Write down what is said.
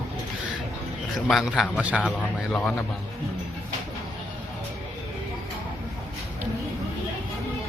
บางถามว่าชาร้อนไหมร้อนนะบาง